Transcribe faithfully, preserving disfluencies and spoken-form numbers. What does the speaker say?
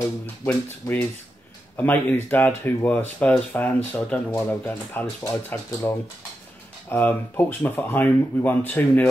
Went with a mate and his dad who were Spurs fans, so I don't know why they were going to Palace, but I tagged along. Um, Portsmouth at home, we won two nil.